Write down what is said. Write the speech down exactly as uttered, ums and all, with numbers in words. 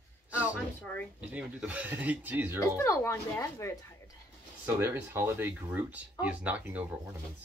Oh, I'm sorry. You didn't even do the... Jeez, you're all... It's been a long day. I'm very tired. So there is Holiday Groot. Oh. He's knocking over ornaments.